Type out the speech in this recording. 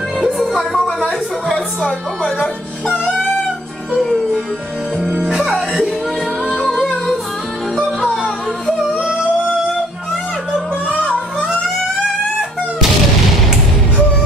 This is my mama nice favorite song. Oh my God. Hey.